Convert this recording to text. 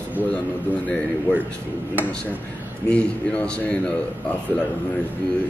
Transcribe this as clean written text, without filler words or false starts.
The boys I know doing that and it works, fool. You know what I'm saying? Me, you know what I'm saying? I feel like 100 is good.